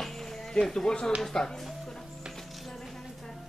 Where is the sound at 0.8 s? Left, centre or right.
Left.